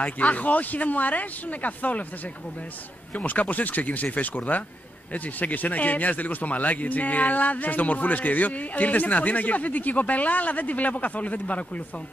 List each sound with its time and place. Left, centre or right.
0.0 s a man's voice: left
3.2 s a man's voice: left